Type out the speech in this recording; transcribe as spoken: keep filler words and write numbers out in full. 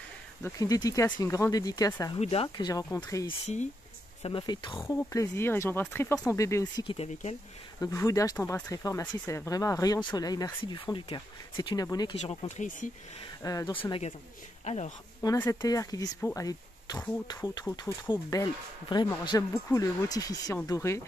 Donc une dédicace, une grande dédicace à Houda que j'ai rencontrée ici. Ça m'a fait trop plaisir et j'embrasse très fort son bébé aussi qui était avec elle. Donc Houda, je t'embrasse très fort. Merci, c'est vraiment un rayon de soleil. Merci du fond du cœur. C'est une abonnée que j'ai rencontrée ici euh, dans ce magasin. Alors, on a cette théière qui est dispo. Elle est trop, trop, trop, trop, trop belle. Vraiment, j'aime beaucoup le motif ici en doré.